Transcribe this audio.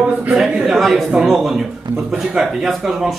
Це підлягає встановленню. От почекайте, я скажу вам.